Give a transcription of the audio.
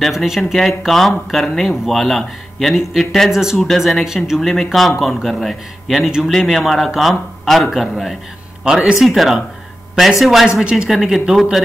Definition क्या है? काम करने वाला, यानी it tells us who does an action। जुमले में काम कौन कर रहा है, यानी जुमले में हमारा काम हर कर रहा है। और इसी तरह पैसिव वॉइस में चेंज करने के दो।